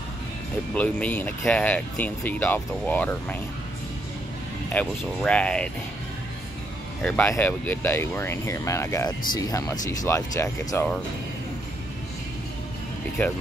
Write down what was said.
It blew me in a kayak 10 feet off the water, man. That was a ride. Everybody have a good day. We're in here, man. I got to see how much these life jackets are. Because